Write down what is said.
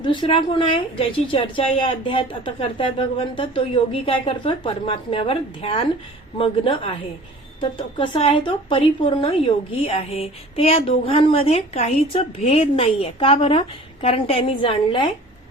दुसरा कोण आहे ज्याची चर्चा या अध्यायात आता करतायत भगवंत? तो योगी काय करतोय? परमात्म्यावर ध्यान मग्न आहे. तर तो कसा आहे? तो परिपूर्ण योगी आहे. तर या दोघांमध्ये काहीच भेद नाहीये. का बरं? कारण त्यांनी जाणलंय.